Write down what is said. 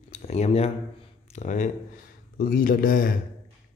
Anh em nhé. Đấy, tôi ghi là đề.